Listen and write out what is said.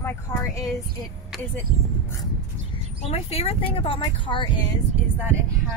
My car is, well, my favorite thing about my car is that it has